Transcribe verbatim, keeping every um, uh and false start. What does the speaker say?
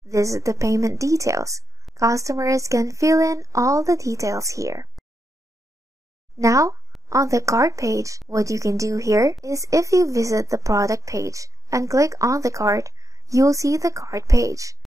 This is the payment details. Customers can fill in all the details here. Now, on the cart page, what you can do here is if you visit the product page and click on the cart, you'll see the cart page.